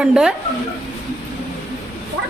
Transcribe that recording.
ഉണ്ട്.